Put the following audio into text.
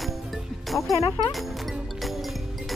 โอเคนะคะ